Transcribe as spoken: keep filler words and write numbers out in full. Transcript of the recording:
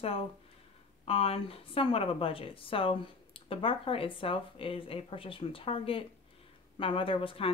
So on somewhat of a budget. So the bar cart itself is a purchase from Target. My mother was kind